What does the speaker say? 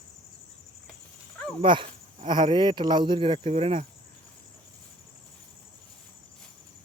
বাহ, আরে এটা লাউ ধরে রাখতে পারে না।